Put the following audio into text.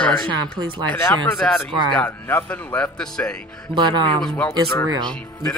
Sean, please like, share, and subscribe. He's got nothing left to say. But it's real. You